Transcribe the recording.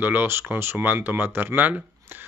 Con su manto maternal.